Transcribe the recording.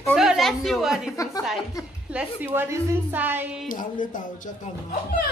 So let's see what is inside. Let's see what is inside. Yeah, later I'll check out now.